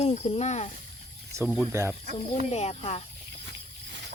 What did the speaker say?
ขึ้นมา สมบูรณ์แบบ สมบูรณ์แบบค่ะ